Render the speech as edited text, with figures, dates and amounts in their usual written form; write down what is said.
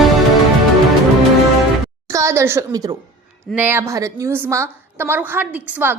નમસ્કાર દર્શક મિત્રો, નયા ભારત ન્યૂઝમાં તમારું હાર્દિક સ્વાગત.